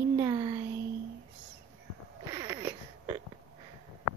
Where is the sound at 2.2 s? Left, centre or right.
Centre.